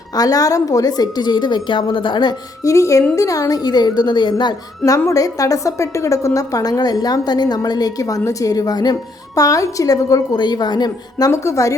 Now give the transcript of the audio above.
Alarm പോലെ set ചെയ്ത് വെക്കാവുന്നതാണ്. ഇനി എന്തിനാണ് ഇത് എഴുതുന്നത് എന്നാൽ, നമ്മുടെ തടസ്സപ്പെട്ട് കിടക്കുന്ന പണങ്ങളെല്ലാം തന്നെ നമ്മളിലേക്ക് വന്നു ചേരുവാനും പാഴ്ചിലവുകൾ കുറയുവാനും നമുക്ക്.